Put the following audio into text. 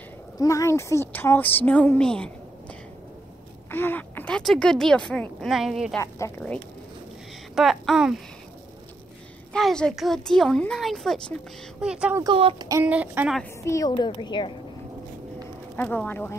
9 feet tall snowman. That's a good deal for none of you that decorate. But that is a good deal. 9 foot snow. Wait, that would go up in our field over here. I go all the way.